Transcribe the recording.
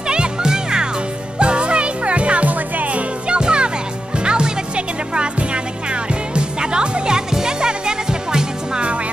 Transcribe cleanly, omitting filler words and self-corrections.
Stay at my house. We'll trade for a couple of days. You'll love it. I'll leave a chicken defrosting on the counter. Now, don't forget, the kids have a dentist appointment tomorrow.